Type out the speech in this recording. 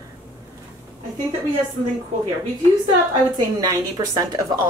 I think that we have something cool here. We've used up, I would say, 90% of all